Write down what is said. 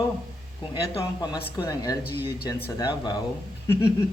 Kung eto ang pamasko ng LGU dyan sa Davao.